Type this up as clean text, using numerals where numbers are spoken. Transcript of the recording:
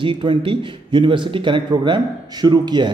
G20 university connect programme शुरू किया है।